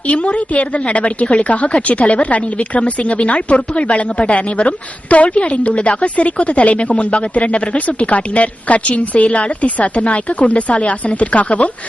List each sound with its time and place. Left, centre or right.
0.1 s speech: left